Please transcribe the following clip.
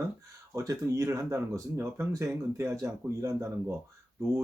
어쨌든 일을 한다는 것은요, 평생 은퇴하지 않고 일한다는 거, 노후.